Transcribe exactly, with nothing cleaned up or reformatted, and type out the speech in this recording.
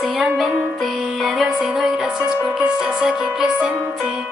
Realmente a Dios le doy gracias porque estás aquí presente.